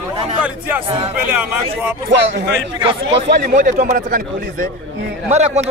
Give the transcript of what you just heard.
Mtu alitia sumu mbele ya macho hapo. Kwa swali moja tu ambalo nataka nikuulize, mara ya kwanza.